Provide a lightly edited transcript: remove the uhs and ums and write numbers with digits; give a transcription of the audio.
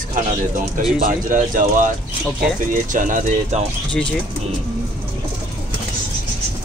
खाना देता हूँ, कभी बाजरा, जवार, और फिर ये चना दे देता हूँ। जी जी।